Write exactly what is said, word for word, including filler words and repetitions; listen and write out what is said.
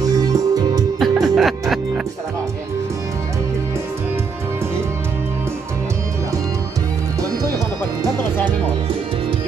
Questa la fate, eh? Sì? Te lo dico io quando partite, tanto la sai a memoria.